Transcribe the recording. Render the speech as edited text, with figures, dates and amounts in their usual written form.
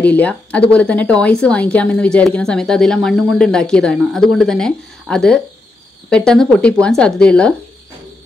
കാര്യമില്ല. അതുപോലെ തന്നെ ടോയ്സ് വാങ്ങിക്കാമെന്ന് വിചാരിക്കുന്ന സമയത്ത് അതെല്ലാം മണ്ണും കൊണ്ട് ഉണ്ടാക്കിയതാണ്. അതുകൊണ്ട് തന്നെ അത് പെട്ടെന്ന് പൊട്ടിപ്പോവാൻ സാധ്യതയുള്ള.